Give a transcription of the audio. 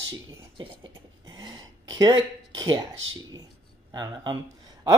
Kakashi. I don't know. I'm